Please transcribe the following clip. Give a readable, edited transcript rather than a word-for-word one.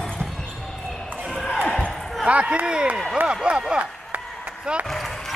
Aqui! Boa, boa, boa! Só.